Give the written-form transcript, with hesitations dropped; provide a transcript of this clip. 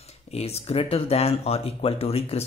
is greater than or equal to